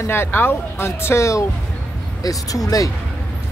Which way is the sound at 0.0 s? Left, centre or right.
Left.